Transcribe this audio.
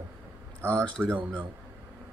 I honestly don't know.